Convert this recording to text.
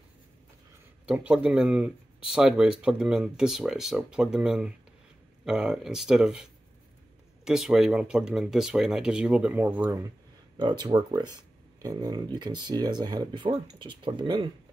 Don't plug them in sideways, plug them in this way. So plug them in instead of this way, you want to plug them in this way, and that gives you a little bit more room to work with. And then you can see, as I had it before, just plug them in.